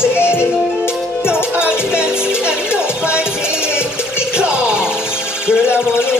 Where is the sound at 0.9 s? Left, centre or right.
Centre.